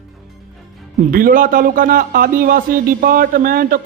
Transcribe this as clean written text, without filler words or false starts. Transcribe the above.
ભિલોડા તાલુકાના આદિવાસી ડિપાર્ટમેન્ટ.